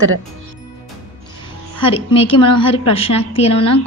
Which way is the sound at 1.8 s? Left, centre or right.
Centre.